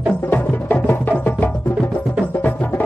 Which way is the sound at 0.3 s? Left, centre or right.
Left.